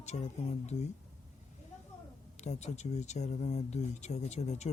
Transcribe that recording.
4 তোমার 2, 4 4 24, 4 তোমার 2, 6 6 10।